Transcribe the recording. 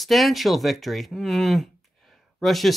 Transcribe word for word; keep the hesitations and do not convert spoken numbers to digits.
Substantial victory. Mm. Russia.